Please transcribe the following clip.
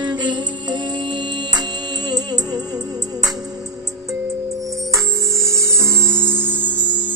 Di.